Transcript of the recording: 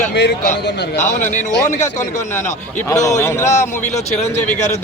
మీరు కనుగొన్నారు కదా? అవును, నేను ఓన్ గా కొనుక్కున్నాను. ఇప్పుడు ఇంద్రా మూవీలో చిరంజీవి గారు.